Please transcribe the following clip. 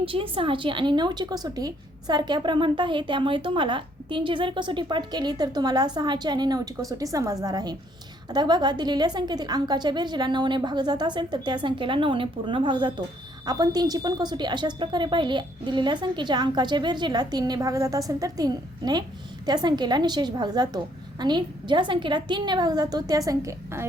3ची, 6ची आणि 9ची कसोटी सारख्या प्रमाणात आहे, त्यामुळे तुम्हाला 3ची जर कसोटी पाठ केली तर तुम्हाला 6ची आणि 9ची कसोटी समजणार आहे. आता बघा, दिलेल्या संख्येतील अंकाच्या बेरजेला 9ने भाग जात असेल तर त्या संख्येला 9ने पूर्ण भाग जातो. आपण 3ची पण कसोटी अशाच प्रकारे पाहिली. दिलेल्या संख्येच्या अंकाच्या बेरजेला 3ने भाग जात असेल तर 3ने त्या संख्येला निशेष भाग जातो आणि ज्या संख्येला 3ने भाग जातो त्या संख्ये.